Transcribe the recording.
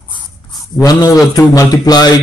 1 over 2 multiplied